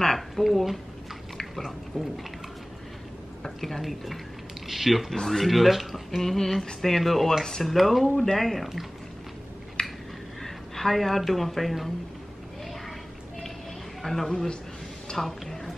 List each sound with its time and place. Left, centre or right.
0.4 s speech: centre
3.4 s a woman's voice: centre
5.1 s speech: centre
5.5 s speech: centre
7.6 s speech: centre
9.8 s a sound: left
10.4 s speech: centre
14.0 s speech: centre
14.3 s speech: centre
15.1 s a sound: centre